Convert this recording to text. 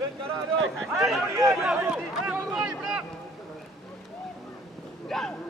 Caralho!